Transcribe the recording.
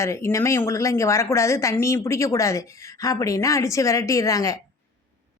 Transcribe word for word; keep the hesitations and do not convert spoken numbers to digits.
இனிமேல் இவங்களுக்குலாம் இங்கே வரக்கூடாது, தண்ணியும் பிடிக்கக்கூடாது அப்படின்னு அடித்து விரட்டிடுறாங்க.